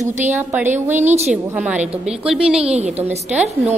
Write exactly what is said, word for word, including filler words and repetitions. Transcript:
जूते यहाँ पड़े हुए नीचे, वो हमारे तो बिल्कुल भी नहीं है, ये तो मिस्टर नो।